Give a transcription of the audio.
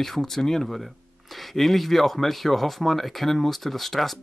Nicht funktionieren würde. Ähnlich wie auch Melchior Hoffmann erkennen musste, dass Strasberg